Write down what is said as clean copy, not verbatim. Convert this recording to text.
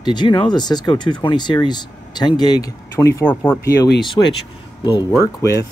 Did you know the Cisco 220 series 10 gig 24 port PoE switch will work with